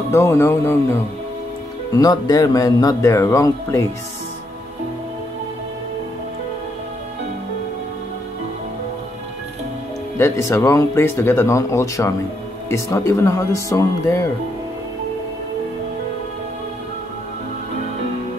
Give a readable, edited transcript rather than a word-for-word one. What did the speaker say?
No, no, no, no. Not there, man, not there. Wrong place. That is a wrong place to get a non-alt Charming. It's not even the hardest song there.